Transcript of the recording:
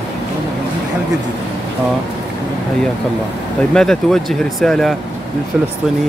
حياك الله. طيب ماذا توجه رسالة للفلسطينيين؟